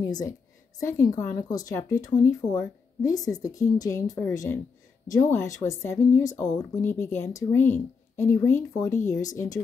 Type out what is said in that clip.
Music. 2 Chronicles chapter 24. This is the King James Version. Joash was 7 years old when he began to reign, and he reigned 40 years in Jerusalem.